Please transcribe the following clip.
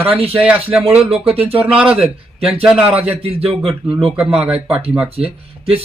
घराणीशाही असल्यामुळे लोक त्यांच्यावर नाराज आहेत. त्यांच्या नाराजातील जो गट लोक माग आहेत पाठीमागचे ते.